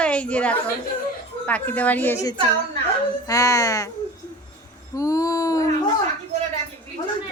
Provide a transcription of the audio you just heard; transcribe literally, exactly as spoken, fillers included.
এই যে দেখো, পাখিদের বাড়ি এসেছে। হ্যাঁ, হুম।